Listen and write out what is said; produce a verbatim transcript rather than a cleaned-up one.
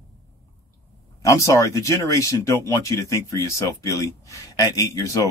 I'm sorry, the generation don't want you to think for yourself, Billy, at eight years old.